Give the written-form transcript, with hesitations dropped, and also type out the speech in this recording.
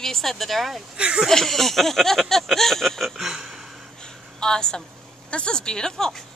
You said the drive. Awesome. This is beautiful.